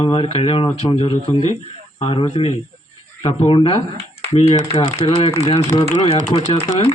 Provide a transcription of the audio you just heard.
వారి కళ్యాణోత్సవం జరుగుతుంది. ఆ రోజుని తప్పకుండా మీ యొక్క పిల్లల యొక్క డ్యాన్స్ ప్రోగ్రాం ఏర్పాటు చేస్తామని.